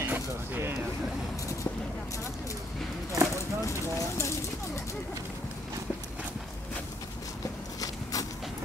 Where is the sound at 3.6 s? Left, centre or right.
Left.